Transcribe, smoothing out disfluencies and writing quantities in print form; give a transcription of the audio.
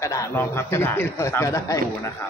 กระดาษ ลองพับกระดาษตามผมดูนะครับ